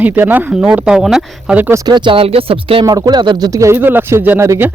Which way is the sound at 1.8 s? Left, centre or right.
Right.